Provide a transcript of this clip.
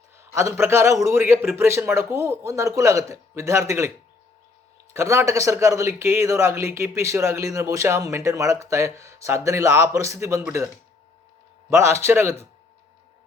ಅದನ್ನ ಪ್ರಕಾರ ಹುಡುಗರಿಗೆ ಪ್ರಿಪ್ರೇಷನ್ ಮಾಡೋಕ್ಕೂ ಒಂದು ಅನುಕೂಲ ಆಗುತ್ತೆ ವಿದ್ಯಾರ್ಥಿಗಳಿಗೆ. ಕರ್ನಾಟಕ ಸರ್ಕಾರದಲ್ಲಿ ಕೆಇದವರಾಗಲಿ, ಕೆಪಿಎಸ್ಸಿ ಅವರಾಗಲಿ ಇದನ್ನು ಬಹುಶಃ ಮೇಂಟೈನ್ ಮಾಡೋಕ್ಕೆ ಸಾಧ್ಯನೇ ಇಲ್ಲ. ಆ ಪರಿಸ್ಥಿತಿ ಬಂದ್ಬಿಟ್ಟಿದೆ. ಭಾಳ ಆಶ್ಚರ್ಯ ಆಗುತ್ತೆ.